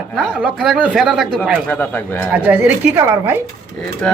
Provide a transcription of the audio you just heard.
না, লক্ষা থাকলে ফেদার থাকতে পারে। ফেদার থাকবে, হ্যাঁ। আচ্ছা, এটা কি কালার ভাই? এটা।